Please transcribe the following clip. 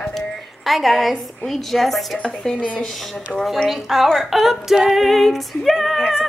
Hi guys, we just finished filming our update. Yeah!